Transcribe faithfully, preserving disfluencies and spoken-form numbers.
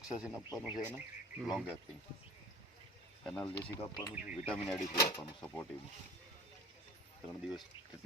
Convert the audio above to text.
ઓક્સાસિન આપવાનું છે અને long acting analgesic આપવાનું છે, વિટામિન એડિશન આપવાનું સપોર્ટિવ ત્રણ દિવસ.